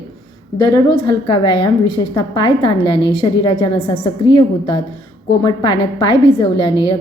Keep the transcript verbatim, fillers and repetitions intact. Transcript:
दररोज हलका व्यायाम, विशेषतः पाय ताणल्याने शरीराच्या नसा सक्रिय होतात. कोमट पाण्यात पाय भिजवल्याने.